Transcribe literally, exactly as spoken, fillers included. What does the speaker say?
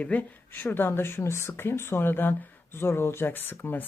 Gibi. Şuradan da şunu sıkayım. Sonradan zor olacak sıkması.